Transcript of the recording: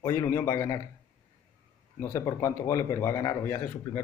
Hoy el Unión va a ganar. No sé por cuántos goles, pero va a ganar. Hoy hace su primer